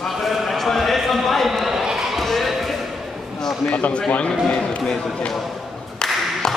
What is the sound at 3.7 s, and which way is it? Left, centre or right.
Speech, left.